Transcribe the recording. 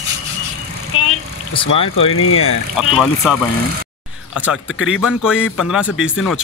उस्मान कोई नहीं है। आपके वालिद साहब आए हैं। अच्छा, तकरीबन कोई 15 से 20 दिन हो।